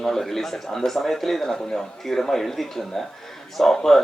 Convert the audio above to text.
Release ஆச்சு. அந்த சமயத்துலேயே இதை நான் கொஞ்சம் தீவிரமாக எழுதிட்டு இருந்தேன். ஸோ அப்போ